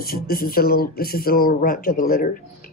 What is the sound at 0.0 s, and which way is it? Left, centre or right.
Speech, left.